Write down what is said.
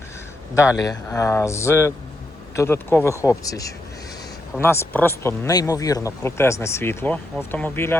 Далі, з додаткових опцій. У нас просто неймовірно крутезне світло в автомобіля.